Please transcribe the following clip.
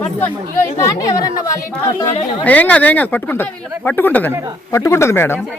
ఏం కాదు, ఏం కాదు, పట్టుకుంటుంది, పట్టుకుంటుందండి, పట్టుకుంటుంది మేడం.